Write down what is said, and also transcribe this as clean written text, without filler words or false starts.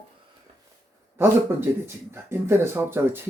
다섯 번째 대책입니다. 인터넷 사업자의